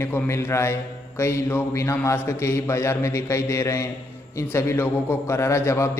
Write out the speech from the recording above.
को मिल रहा है। कई लोग बिना मास्क के ही बाजार में दिखाई दे रहे हैं। इन सभी लोगों को करारा जवाब।